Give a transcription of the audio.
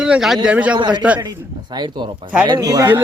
ಗಾಡಿ damage ಆಗ್ಬೇಕಷ್ಟೇ. Side ತೋರಪ್ಪ.